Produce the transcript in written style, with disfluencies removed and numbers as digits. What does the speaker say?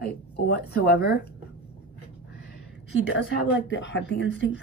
Like, whatsoever. He does have like the hunting instinct.